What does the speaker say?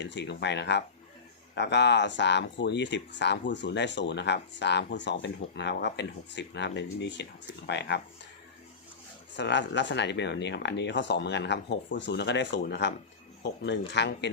ยน4ลงไปนะครับ แล้วก็3คูณ20 3คูณ0ได้0นะครับ3คูณ2เป็น6นะครับ ก็เป็น60นะครับในที่นี้เขียน60ลงไปครับ ลักษณะจะเป็นแบบนี้ครับ อันนี้ข้อ2เหมือนกันครับ6คูณ0ก็ได้0นะครับ6 1ครั้งเป็น